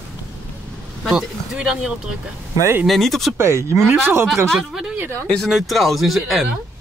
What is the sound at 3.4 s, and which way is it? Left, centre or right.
Speech, right.